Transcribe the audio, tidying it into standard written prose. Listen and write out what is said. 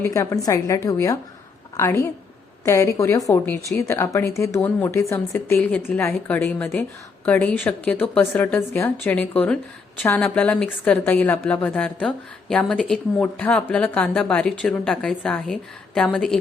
की आपण साईडला ठेवूया आणि तयारी करूया फोडणीची. तर आपण इथे 2 मोठे चमचे तेल घेतलेलं आहे कढईमध्ये. कढई शक्यतो पसरटच घ्या, जेणेकरून छान आपल्याला मिक्स करता येईल आपला पदार्थ. यामध्ये एक मोठा आपल्याला कांदा बारीक चिरून टाकायचा आहे. त्यामध्ये